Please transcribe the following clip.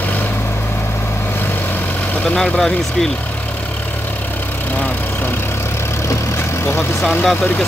खतरनाक driving skill, हाँ बहुत ही शानदार तरीके।